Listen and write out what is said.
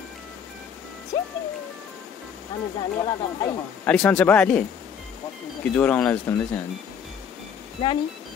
खानु जाने होला त भाइ। अलिक सन्चो भयो अहिले कि ज्वरो आउला जस्तो हुँदैछ? नानी।